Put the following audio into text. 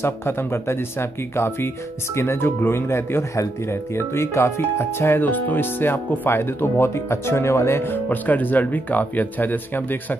सब खत्म करता है, जिससे आपकी काफ़ी स्किन है जो ग्लोइंग रहती है और हेल्थी रहती है। तो ये काफ़ी अच्छा है दोस्तों, इससे आपको फ़ायदे तो बहुत ही अच्छे होने वाले हैं और इसका रिजल्ट भी काफ़ी अच्छा है। जैसे कि आप देख सकते